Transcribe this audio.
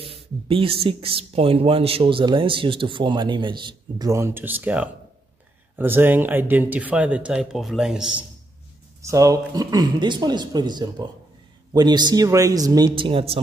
B6.1 shows a lens used to form an image drawn to scale. And they're saying identify the type of lens. So this one is pretty simple. When you see rays meeting at some